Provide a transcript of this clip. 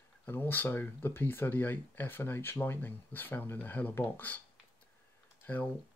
And also the P-38 F&H Lightning was found in a Heller box. Hell.